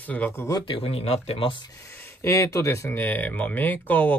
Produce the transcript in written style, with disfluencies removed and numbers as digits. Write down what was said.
数学具っていう風になってます。ですね、まあ、メーカーは